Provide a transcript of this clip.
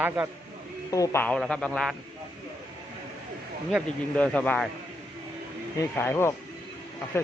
ร้านก็ ตู้เปล่าแหละครับ บางร้าน เงียบจริงๆเดินสบาย นี่ขายพวก